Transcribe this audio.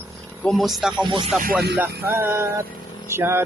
Kumusta, kumusta po ang lahat? Shout